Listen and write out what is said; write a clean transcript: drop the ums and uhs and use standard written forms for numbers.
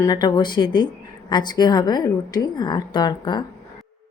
রান্নাটা বসিয়ে দিই। আজকে হবে রুটি আর তড়কা।